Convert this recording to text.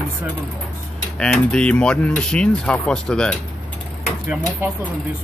7 bars. And the modern machines, how fast are they? They are more faster than this.